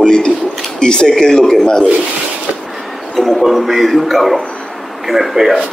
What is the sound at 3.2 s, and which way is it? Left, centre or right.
Speech, centre.